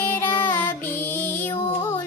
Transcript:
Rabiul.